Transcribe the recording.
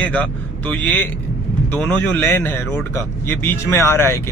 तो ये दोनों जो लेन है रोड का, ये बीच में आ रहा है कि।